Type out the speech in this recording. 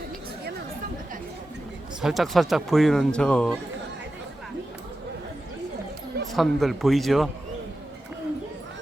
살짝살짝 보이는 저 산들 보이죠?